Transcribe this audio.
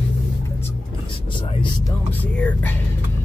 Got some decent sized stumps here.